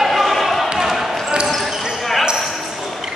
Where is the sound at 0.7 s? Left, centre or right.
Centre.